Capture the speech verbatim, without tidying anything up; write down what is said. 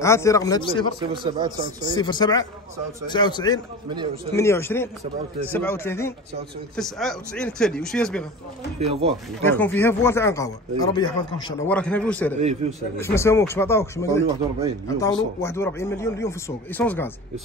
هات لي رقم الهاتف. صفر صفر سبعة تسعة وتسعين صفر سبعة تسعة وتسعين ثمانية وعشرين ثمانية وعشرين سبعة وثلاثين سبعة وثلاثين تسعة وتسعين. تسعة وتسعين. التالي وش فيها صبيغه؟ فيها voile. لكم فيها voile تاع نقاوه. ربي يحفظكم ان شاء الله. وراك هنا في وسارة. اي في وسارة. اش ما ساوموكش؟ ما عطاوكش؟ عطاوني واحد وأربعين. عطاولو واحد وأربعين مليون اليوم في السوق. essence gaz.